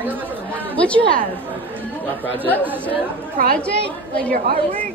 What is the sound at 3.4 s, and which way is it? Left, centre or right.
A woman's voice, right.